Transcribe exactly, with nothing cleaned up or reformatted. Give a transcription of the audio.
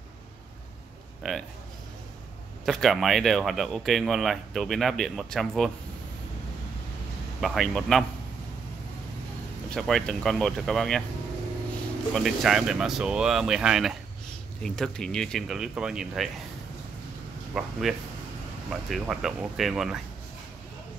Đấy. Tất cả máy đều hoạt động ok ngon lành, đầu biến áp điện một trăm vôn, bảo hành một năm. Em sẽ quay từng con một cho các bác nhé. Con bên trái em để mã số mười hai này. Hình thức thì như trên clip các bác nhìn thấy. Vỏ nguyên, mọi thứ hoạt động ok ngon lành.